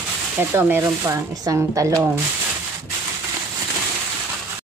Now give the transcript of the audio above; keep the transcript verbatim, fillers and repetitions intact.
Ito, meron pa isang talong.